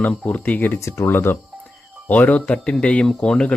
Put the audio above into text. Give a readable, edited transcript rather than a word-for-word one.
പൂർത്തീകരിച്ചിട്ടുള്ളത്. ഓരോ തട്ടിന്റെയും കോണുകൾ.